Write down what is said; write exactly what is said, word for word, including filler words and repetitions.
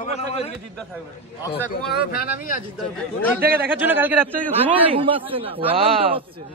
অক্ষয় কুমারেরও fan আমি আর জিৎদার। জিৎদাকে দেখার জন্য কালকে রাত্রে থেকে ঘুমাওনি? ওয়াও।